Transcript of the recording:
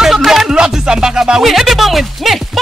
Lè w di sa m pa ka ba ou. Wi, epi ban mwen. Men, ban.